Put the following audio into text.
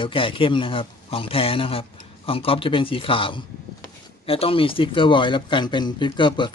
ยวแก่เข้มนะครับ ของแท้นะครับ ของก๊อปจะเป็นสีขาว และต้องมีสติ๊กเกอร์วอยรับประกันเป็นสติ๊กเกอร์เปลือก